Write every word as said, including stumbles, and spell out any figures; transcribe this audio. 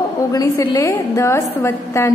ઓગણીસ એટલે દસ વત્તા.